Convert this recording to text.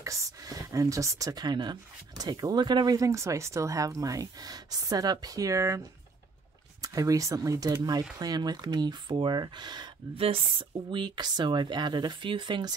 And just to kind of take a look at everything, so I still have my setup here. I recently did my plan with me for this week, so I've added a few things.